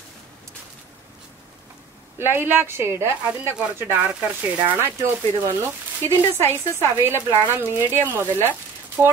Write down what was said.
Lilac shade, അതിന്റെ കുറച്ച് darker ഷെയ്ഡാണ്. ടോപ്പ് ഇത് വന്നു. ഇതിന്റെ സൈസസ് അവൈലബിൾ ആണ്. മീഡിയം മുതൽ.